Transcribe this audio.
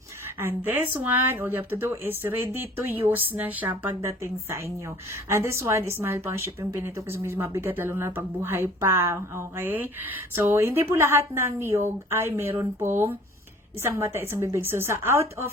And this one, all you have to do is ready to use na siya pagdating sa inyo. And this one is mahal pa ang shipping fee nito kasi medyo mabigat, lalo na pagbuhay pa. Okay? So, hindi po lahat ng niyog ay meron pong isang mata, isang bibig. So, sa out of